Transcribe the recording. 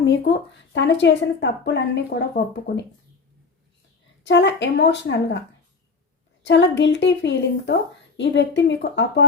మీకు తను చేసిన తప్పులన్నీ కూడా ఒప్పుకుని చాలా ఎమోషనల్గా, చాలా గిల్టీ ఫీలింగ్తో ఈ వ్యక్తి మీకు.